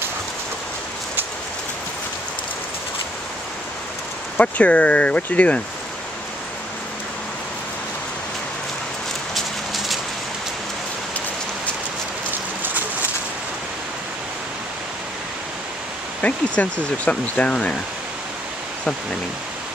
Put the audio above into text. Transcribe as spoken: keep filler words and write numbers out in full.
What your, what you doing? Frankie senses if something's down there. Something, I mean.